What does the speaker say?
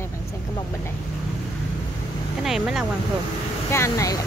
Bạn xem cái bông bên này. Cái này mới là hoàng thượng. Cái anh này là.